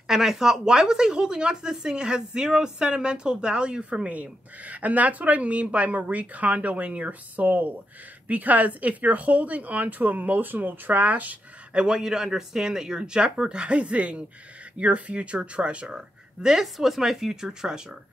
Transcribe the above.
And I thought, why was I holding on to this thing? It has zero sentimental value for me. And that's what I mean by Marie Kondoing your soul. Because if you're holding on to emotional trash, I want you to understand that you're jeopardizing your future treasure. This was my future treasure.